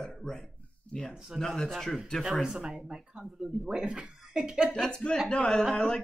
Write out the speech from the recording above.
Right. Yeah. So no, that's true. Different. That was my convoluted way of getting. That's good. No, I like.